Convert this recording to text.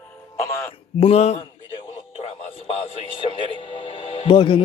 Ama Buna zaman bile unutturamaz bazı isimleri. Bakın.